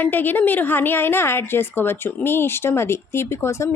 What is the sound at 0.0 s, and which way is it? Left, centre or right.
A woman's voice, left.